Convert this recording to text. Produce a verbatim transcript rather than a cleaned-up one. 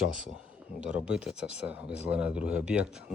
Часу доробити це все, везли на другий об'єкт.